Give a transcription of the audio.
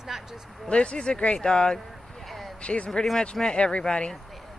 Lucy's a great dog. She's pretty much met everybody.